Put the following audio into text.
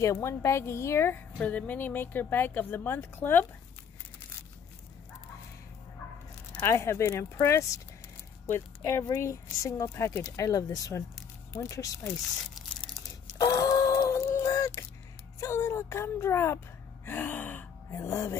Get one bag a year for the Mini Maker Bag of the Month Club. I have been impressed with every single package. I love this one. Winter Spice. Oh, look! It's a little gumdrop. I love it.